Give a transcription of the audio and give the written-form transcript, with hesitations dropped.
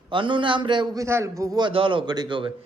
અનુને આમ રે ઊભી થાય, ભૂવા દોલો ઘડી હવે.